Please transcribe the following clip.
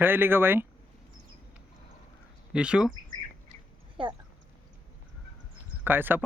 खेळायली का बाई? इशू काय सापड?